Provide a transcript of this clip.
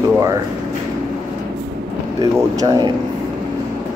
To our big old giant.